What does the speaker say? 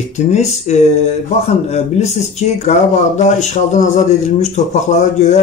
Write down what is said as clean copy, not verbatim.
Etdiniz. Baxın, bilirsiniz ki, Qarabağda işğaldan azad edilmiş torpaqlara görə.